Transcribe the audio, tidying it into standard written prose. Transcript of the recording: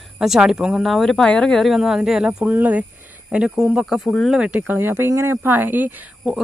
അത് ചാടിപ്പോകും. കണ്ടോ, ആ ഒരു പയർ കയറി വന്നാൽ അതിന്റെ ഇല ഫുള്ള്, അതിന്റെ കൂമ്പൊക്കെ ഫുള്ള് വെട്ടിക്കളയും. അപ്പോൾ ഇങ്ങനെ ഈ